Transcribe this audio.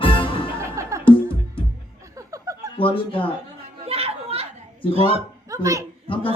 ก่อนอื่นก็ สิขอเปิดทำการ